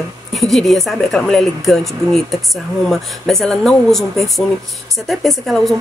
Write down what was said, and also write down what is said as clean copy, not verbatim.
Eu diria, sabe? Aquela mulher elegante, bonita, que se arruma, mas ela não usa um perfume. Você até pensa que ela usa um